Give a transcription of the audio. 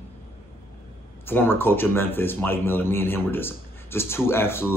Former coach of Memphis, Mike Miller, me and him were just two absolute